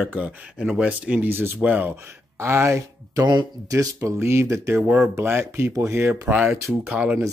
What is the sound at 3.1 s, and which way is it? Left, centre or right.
Speech, right.